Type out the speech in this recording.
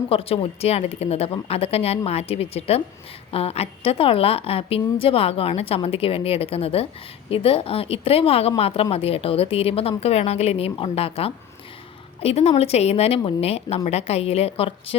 കുറച്ച് മുറ്റിയാണ് ഇരിക്കുന്നത്. അപ്പം അതൊക്കെ ഞാൻ മാറ്റി വെച്ചിട്ട് അറ്റത്തുള്ള പിഞ്ച് ഭാഗമാണ് ചമ്മന്തിക്ക് വേണ്ടി എടുക്കുന്നത്. ഇത് ഇത്രയും ഭാഗം മാത്രം മതി കേട്ടോ. ഇത് തീരുമ്പോൾ നമുക്ക് വേണമെങ്കിൽ ഇനിയും ഉണ്ടാക്കാം. ഇത് നമ്മൾ ചെയ്യുന്നതിന് മുന്നേ നമ്മുടെ കയ്യിൽ കുറച്ച്